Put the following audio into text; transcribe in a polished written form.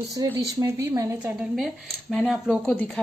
दूसरे डिश में भी मैंने चैनल में मैंने आप लोगों को दिखाया।